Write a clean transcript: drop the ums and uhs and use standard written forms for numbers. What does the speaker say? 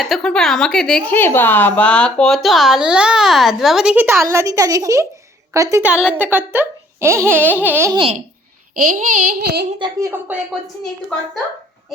এতক্ষণ পর আমাকে দেখে বাবা কত আহ্লাদ। বাবা দেখি তো আহ্লাদিটা দেখি, কত তো আহ্লাদটা কত। এ হে এ হে এ হে এ হে এ হে এ হে, তা কিরকম করে করছিস একটু কত।